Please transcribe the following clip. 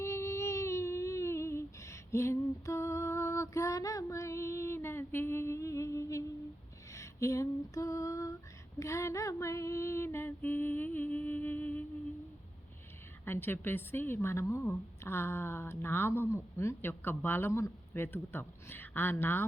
ఎంతో ఘనమైనది, ఎంతో ఘనమైనది అని చెప్పేసి మనము ఆ నామము యొక్క బలమును వెతుకుతాం. ఆ నామం.